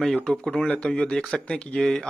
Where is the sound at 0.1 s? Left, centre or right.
Centre.